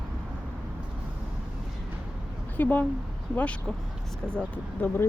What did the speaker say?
Хіба важко сказати добрий